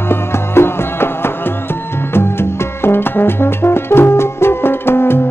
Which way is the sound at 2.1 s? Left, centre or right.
Left.